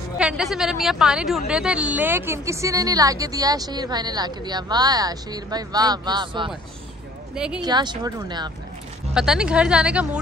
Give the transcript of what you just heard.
घंटे से मेरे मियाँ पानी ढूंढ रहे थे लेकिन किसी ने नहीं ला के दिया, शहीर भाई ने ला के दिया। वाह यार शहीर भाई, वाह वाह वाह, क्या शोर ढूंढे आपने। पता नहीं घर जाने का मूड।